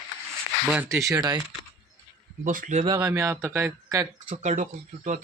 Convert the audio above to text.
बन ते शेड आहे. बसलोय बघा मी आता. काय काय सकाळ डोकं.